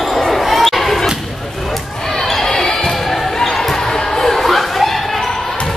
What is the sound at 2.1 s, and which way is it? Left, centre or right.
Basketball bounce, centre.